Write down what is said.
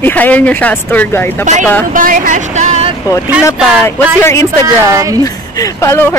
I-hire niyo siya as tour guide. Bye Dubai, hashtag. Oh, Tina Pai. What's your Instagram? Follow her.